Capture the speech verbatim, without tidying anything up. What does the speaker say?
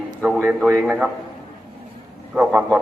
โรงเรียนตัวเองนะครับ เพื่อความปลอด